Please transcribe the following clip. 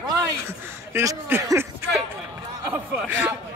Right. You just Oh, fuck.